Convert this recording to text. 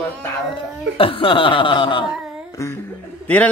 Tírale.